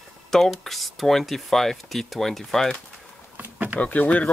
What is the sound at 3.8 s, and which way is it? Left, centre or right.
Speech, left.